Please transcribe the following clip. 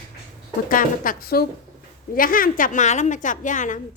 มากามาตักซุป อย่าห้ามจับหมาแล้วมาจับย่านะ